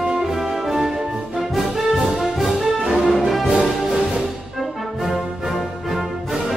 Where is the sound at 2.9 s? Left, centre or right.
Centre.